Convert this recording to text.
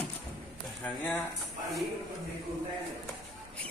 Barangnya.